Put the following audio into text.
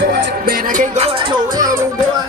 Man, I can't go out nowhere, no boy.